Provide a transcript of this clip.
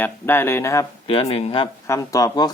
8 ได้เลยนะครับ เหลือ 1 ครับคำตอบก็